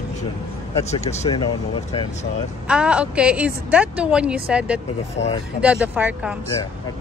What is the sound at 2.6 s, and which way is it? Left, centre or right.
A woman's voice, centre.